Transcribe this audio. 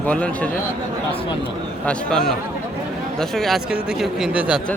বললেন শেষে? 55। 55। দর্শক, আজকে যদি কেউ কিনতে চাচ্ছেন।